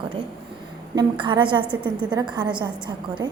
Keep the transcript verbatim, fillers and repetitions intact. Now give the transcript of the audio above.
ಹಾಕೋರಿ. ನಿಮ್ಗೆ ಖಾರ ಜಾಸ್ತಿ ತಿಂತಿದ್ರೆ ಖಾರ ಜಾಸ್ತಿ ಹಾಕೋರಿ.